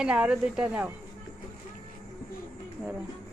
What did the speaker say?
না, আরো দুইটা নাও। দাঁড়া।